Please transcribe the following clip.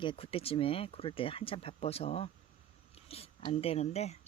그때쯤에 그럴 때 한참 바빠서 안 되는데.